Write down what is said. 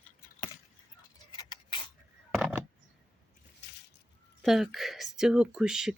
Так, з цього кущика.